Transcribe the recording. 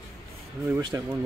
I really wish that one